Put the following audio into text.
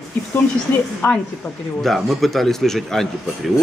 И в том числе антипатриотов. Да, мы пытались слышать антипатриотов.